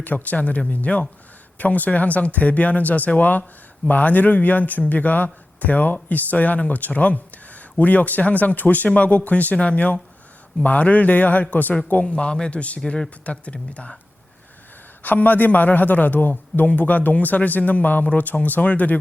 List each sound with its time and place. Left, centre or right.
0.0 s a man's voice: left
12.0 s a man's voice: centre
15.0 s speech: left